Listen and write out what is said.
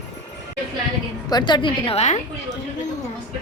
పొడితోటి తింటున్నావా?